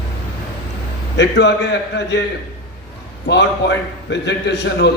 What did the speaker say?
একটু আগে একটা যে power point presentation হলো।